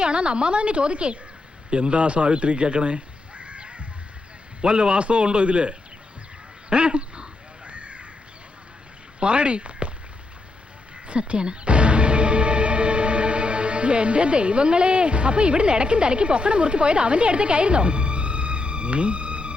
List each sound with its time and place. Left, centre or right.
0.0 s a woman's voice: right
4.6 s a woman's voice: right
6.7 s crow: right
9.2 s a woman's voice: right
11.1 s speech: right